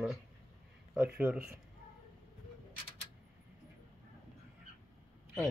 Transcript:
Açıyoruz.